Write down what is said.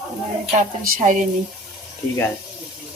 আমি তাড়াতাড়ি সারিয়ে নিই। ঠিক আছে।